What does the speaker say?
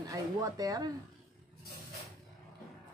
Ay water.